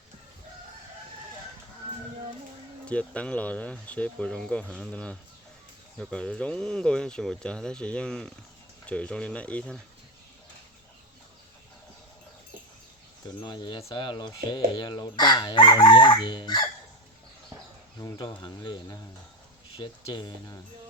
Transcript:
Cia teeb los seb puas zoo nkauj heev ntawd no. Yog kom zoo nkauj yeej tsis npaum cas tab sis yeej tseem zoo li nab ib thiab na. Tus no ces yog xav yog laus seb, yog laus daj, yog laus liab ces zoo nraug heev li na, siab ceg na.